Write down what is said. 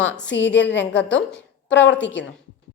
Serial രംഗത്തും പ്രവർത്തിക്കുന്നു.